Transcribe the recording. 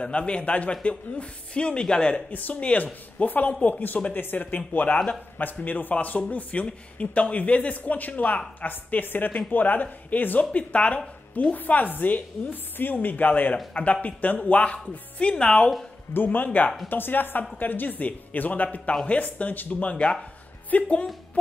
Na verdade vai ter um filme, galera, isso mesmo. Vou falar um pouquinho sobre a terceira temporada, mas primeiro eu vou falar sobre o filme. Então, em vez de eles continuar a terceira temporada, eles optaram por fazer um filme, galera, adaptando o arco final do mangá. Então você já sabe o que eu quero dizer. Eles vão adaptar o restante do mangá. Ficou um